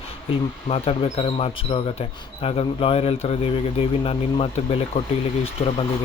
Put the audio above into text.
ಇಲ್ಲಿ ಮಾತಾಡ್ಬೇಕಾದ್ರೆ ಮಾತು ಶುರು ಆಗುತ್ತೆ. ಆಗ ಲಾಯರ್ ಹೇಳ್ತಾರೆ ದೇವಿಗೆ, ದೇವಿ, ನಾನು ನಿನ್ನ ಮಾತಿಗೆ ಬೆಲೆ ಕೊಟ್ಟು ಇಲ್ಲಿಗೆ ಇಷ್ಟು ದೂರ ಬಂದಿದ್ದೀನಿ.